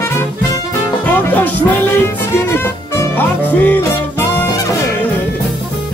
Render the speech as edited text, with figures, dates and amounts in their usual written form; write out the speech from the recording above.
Und der Schwelinski hat viele Weine.